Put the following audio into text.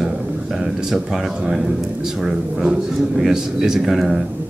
Dassault product line, and sort of, I guess, is it going to